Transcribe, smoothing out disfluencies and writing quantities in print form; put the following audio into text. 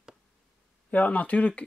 Ja, natuurlijk.